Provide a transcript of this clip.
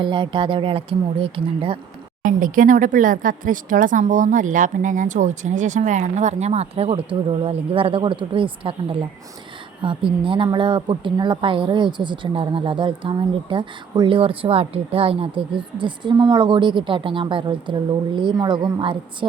എല്ലാം ഇട്ട് അതവിടെ ഇളക്കി മൂടി വെക്കുന്നുണ്ട്. വെണ്ടയ്ക്കൊന്നും ഇവിടെ പിള്ളേർക്ക് അത്ര ഇഷ്ടമുള്ള സംഭവമൊന്നുമല്ല. പിന്നെ ഞാൻ ചോദിച്ചതിന് ശേഷം വേണമെന്ന് പറഞ്ഞാൽ മാത്രമേ കൊടുത്തു വിടുള്ളൂ, അല്ലെങ്കിൽ വെറുതെ കൊടുത്തിട്ട് വേസ്റ്റ് ആക്കണ്ടല്ലോ. പിന്നെ നമ്മൾ പുട്ടിനുള്ള പയർ വേവിച്ച് വെച്ചിട്ടുണ്ടായിരുന്നല്ലോ, അത് ഒലത്താൻ വേണ്ടിയിട്ട് ഉള്ളി കുറച്ച് വാട്ടിയിട്ട് അതിനകത്തേക്ക് ജസ്റ്റ് ചുമ്മാ മുളക് പൊടിയൊക്കെ ഇട്ടാട്ടോ ഞാൻ പയർ ഒലത്തലുള്ളൂ. ഉള്ളി മുളകും അരച്ച്.